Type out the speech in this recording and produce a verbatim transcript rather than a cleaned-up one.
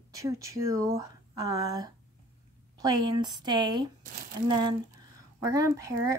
Tutu uh, Play and Stay, and then we're going to pair it.